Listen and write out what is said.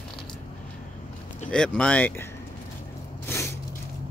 It might.